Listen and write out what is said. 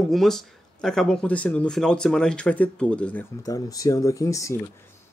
Algumas acabam acontecendo. No final de semana a gente vai ter todas, né? Como está anunciando aqui em cima.